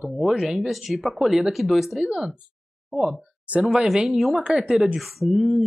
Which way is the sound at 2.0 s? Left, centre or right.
Centre.